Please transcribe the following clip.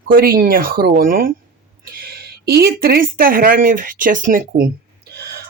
Коріння хрону і 300 грамів часнику.